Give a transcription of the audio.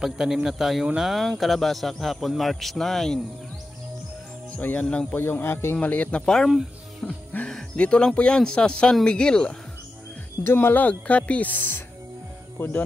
Pagtanim na tayo ng kalabasa kahapon March 9. So ayan lang po yung aking maliit na farm. Dito lang po yan sa San Miguel, Dumalag, Capiz. Po doon.